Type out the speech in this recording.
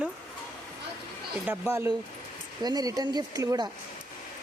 ఈ డబ్బాలు ఇవన్నీ రిటర్న్ గిఫ్ట్లు కూడా.